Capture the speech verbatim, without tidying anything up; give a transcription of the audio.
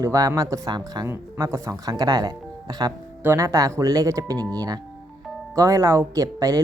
หรือว่ามากกว่า สาม ครั้ง มากกว่า สอง ครั้งก็ได้แหละนะครับ ตัวหน้าตาคูเลเล่ก็จะเป็นอย่างนี้นะ ก็ให้เราเก็บไป